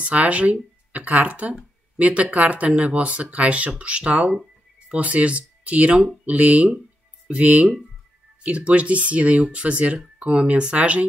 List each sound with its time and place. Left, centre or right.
0.0 s speech: right